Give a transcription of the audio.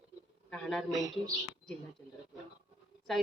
राहणार मेंढकी, जिल्हा चंद्रपूर.